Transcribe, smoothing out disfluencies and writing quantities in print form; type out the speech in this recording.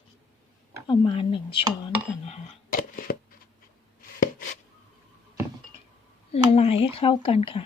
ประมาณ1ช้อนก่อนนะคะ ละลายให้เข้ากันค่ะ